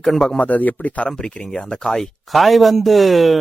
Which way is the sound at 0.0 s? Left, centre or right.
Centre.